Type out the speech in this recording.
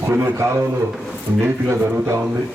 కొన్ని కాలువలు నీట్గా జరుగుతూ ఉంది.